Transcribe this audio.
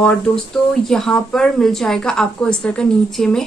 और दोस्तों यहाँ पर मिल जाएगा आपको इस तरह का नीचे में।